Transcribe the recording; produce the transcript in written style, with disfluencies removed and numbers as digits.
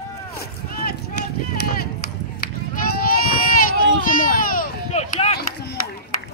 I need some more. Go, Jack! I need some more.